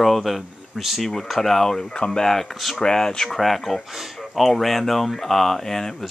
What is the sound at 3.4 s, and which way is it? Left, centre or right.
Speech, centre.